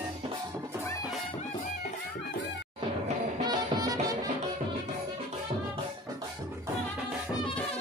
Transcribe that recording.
(no speech)